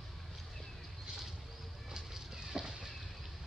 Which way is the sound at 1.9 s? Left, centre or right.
Centre.